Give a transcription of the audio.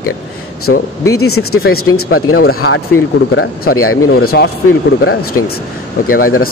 So BG65 strings பார்த்தீங்கன்னா ஒரு heart feel கொடுக்குற, சாரி, ஐ மீன் ஒரு சாஃப்ட் ஃபீல் கொடுக்குற ஸ்ட்ரிங்ஸ், ஓகேவா? இதோட.